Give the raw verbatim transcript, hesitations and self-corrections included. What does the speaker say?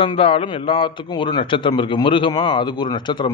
இருந்தாலும் எல்லாத்துக்கும் ஒரு நட்சத்திரம் இருக்குது. மிருகமா அதுக்கு ஒரு நட்சத்திரம்.